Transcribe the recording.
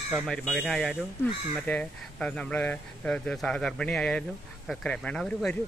മരുമകനായാലും മറ്റേ നമ്മളെ സഹധർമ്മിണിയായാലും ക്രമേണ അവർ വരും.